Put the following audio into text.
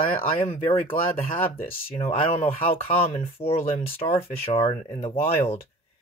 I am very glad to have this. You know, I don't know how common four-limbed starfish are in the wild.